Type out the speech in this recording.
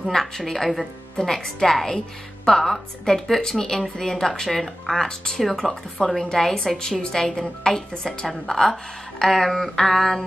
Naturally over the next day, but they'd booked me in for the induction at 2 o'clock the following day, so Tuesday the 8th of September, and